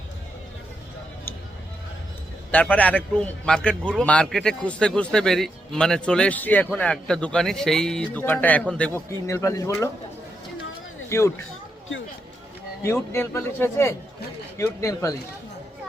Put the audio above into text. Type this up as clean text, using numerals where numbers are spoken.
তারপরে আরেকটু মার্কেট ঘুরবো। মার্কেটে খুঁজতে খুঁজতে বেরিয়ে মানে চলে এসেছি এখন একটা দোকানে। সেই দোকানটা এখন দেখবো কি নেল পালিশ বললো, cute cute nail polish আছে, cute nail polish.